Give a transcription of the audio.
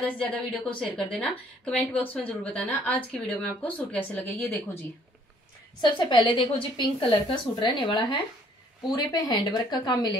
से ज्यादा वीडियो को शेयर कर देना, कमेंट बॉक्स में जरूर बताना आज की वीडियो में आपको सूट कैसे लगे। ये देखो जी, सबसे पहले देखो जी पिंक कलर का सूट रहने वाला है, पूरे पे हैंडवर्क का काम मिलेगा।